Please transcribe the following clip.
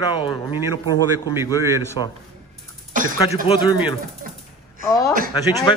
O menino pra um rolê comigo, eu e ele só. Você ficar de boa dormindo. Ó, a gente vai.